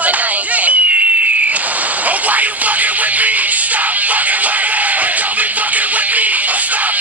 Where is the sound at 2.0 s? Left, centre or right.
Right.